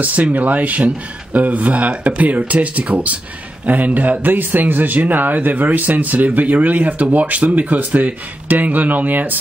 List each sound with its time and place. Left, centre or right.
0.0 s speech: right